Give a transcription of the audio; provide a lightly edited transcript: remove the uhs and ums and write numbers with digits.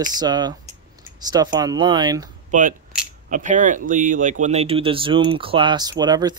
This stuff online, but apparently, like when they do the Zoom class, whatever.